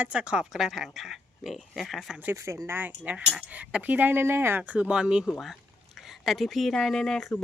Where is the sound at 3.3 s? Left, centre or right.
Centre; by 4.6 s right.